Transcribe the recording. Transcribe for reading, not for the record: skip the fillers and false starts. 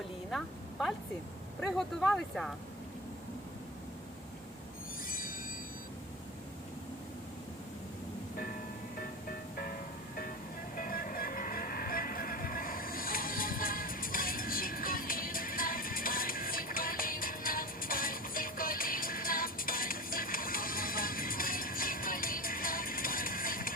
Коліна, пальці. Приготувалися.